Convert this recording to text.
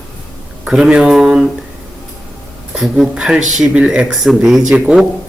그러면 9981x 4제곱.